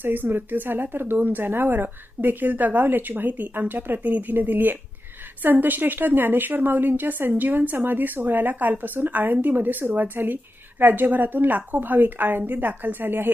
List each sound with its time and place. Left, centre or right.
0.0 s speech: right